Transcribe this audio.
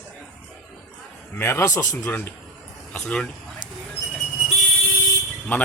Mirrors వస్తుంది చూడండి. అసలు చూడండి, మన.